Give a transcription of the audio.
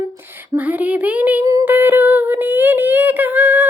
ಮರೆವೆನೆಂದರೂ ನೀನೀಗ.